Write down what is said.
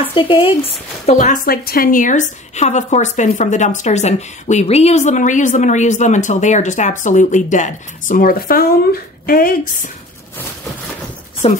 Plastic eggs, the last like 10 years have of course been from the dumpsters, and we reuse them and reuse them and reuse them until they are just absolutely dead. Some more of the foam eggs, some